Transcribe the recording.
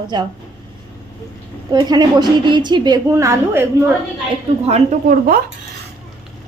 যাও। তো এখানে বসিয়ে দিয়েছি বেগুন আলু, এগুলো একটু ঘন্ট করব।